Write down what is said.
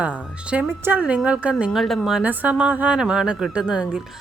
ക്ഷമിച്ചാൽ നിങ്ങൾക്ക് നിങ്ങളുടെ മനസമാധാനമാണ് കിട്ടുന്നതെങ്കിൽ.